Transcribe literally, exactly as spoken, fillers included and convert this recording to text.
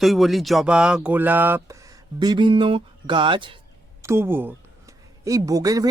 বলি জবা, গোলাপ, বিভিন্ন গাছ, তবুও এই বোগেনভেলিয়া।